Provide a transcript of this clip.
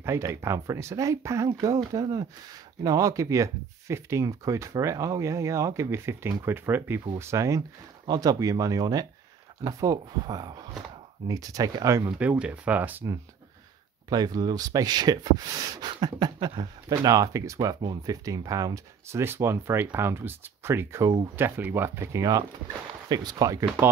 Paid £8 for it. And he said, £8, God, you know, I'll give you 15 quid for it. Oh, yeah, I'll give you 15 quid for it, people were saying. I'll double your money on it. And I thought, well, I need to take it home and build it first and play with a little spaceship. But no, I think it's worth more than £15. So this one for £8 was pretty cool. Definitely worth picking up. I think it was quite a good buy.